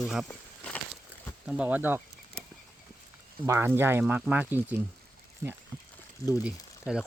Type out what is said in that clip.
ดูครับ ต้องบอกว่าดอก บานใหญ่มากๆจริง ๆ เนี่ย ดูดิแต่ละ